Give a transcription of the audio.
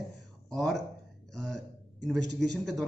और इन्वेस्टिगेशन के दौरान।